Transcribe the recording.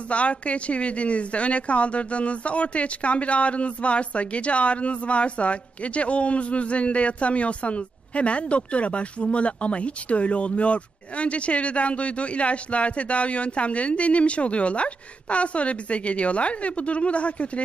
Arkaya çevirdiğinizde, öne kaldırdığınızda ortaya çıkan bir ağrınız varsa, gece ağrınız varsa, gece o omuzun üzerinde yatamıyorsanız hemen doktora başvurmalı ama hiç de öyle olmuyor. Önce çevreden duyduğu ilaçlar, tedavi yöntemlerini denemiş oluyorlar. Daha sonra bize geliyorlar ve bu durumu daha kötüleştiriyor.